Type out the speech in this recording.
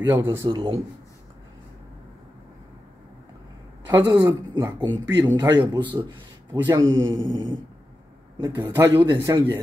要的是龙，它这个是那拱璧龙，它也不是不像那个，它有点像眼。